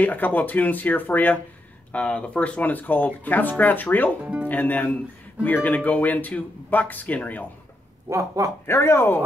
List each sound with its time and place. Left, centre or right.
0.0 s speech: left
1.9 s speech: left
4.2 s speech: right
4.5 s speech: left
8.1 s speech: right
8.6 s speech: left